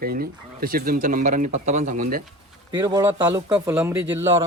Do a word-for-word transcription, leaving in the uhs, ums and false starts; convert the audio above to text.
काही नाही. तशीच तुमचा नंबर आणि पत्ता पण सांगून द्या. पीरबोळा, तालुका फुलंब्री, जिल्हा.